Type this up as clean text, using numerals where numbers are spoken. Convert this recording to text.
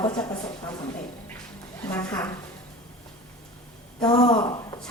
ก็จะประสบความสำเร็จ นะคะ ก็